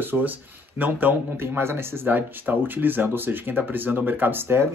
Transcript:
Pessoas não têm mais a necessidade de estar utilizando, ou seja, quem está precisando é o mercado externo.